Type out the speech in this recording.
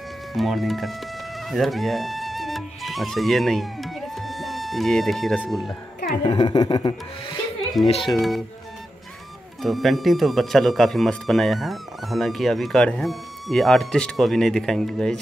Morning का इधर भी है। अच्छा ये नहीं है, ये देखिए रसगुल्ला। निशु। तो पेंटिंग तो बच्चा लोग काफ़ी मस्त बनाया है, हालांकि अभी कर रहे हैं ये आर्टिस्ट को अभी नहीं दिखाएंगे गाइज।